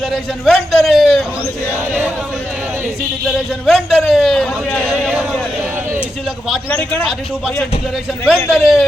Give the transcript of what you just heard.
Declaration వెంటనే, BC declaration వెంటనే, బీసీలకు 42% డిక్లరేషన్ వెంటనే.